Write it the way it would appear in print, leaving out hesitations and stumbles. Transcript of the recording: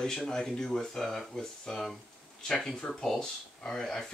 I can do with checking for pulse. All right, I